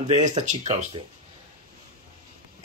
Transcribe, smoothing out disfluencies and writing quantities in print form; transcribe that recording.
De esta chica usted.